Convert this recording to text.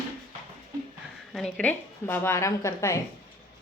आणि इकडे बाबा आराम करताय.